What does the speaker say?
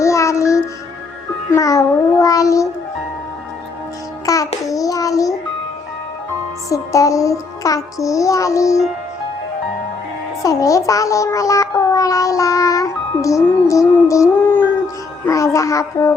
आली, माऊ आली, काकी आली, शीतल काकी आली, सगळेच आले मला ओवाळायला. ढिंग ढिंग ढिंग. माझा हा.